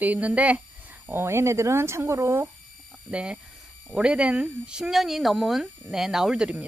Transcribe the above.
있는데 얘네들은 참고로 네, 오래된 10년이 넘은 네, 나울들입니다.